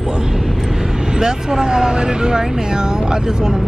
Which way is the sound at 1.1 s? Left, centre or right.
Right.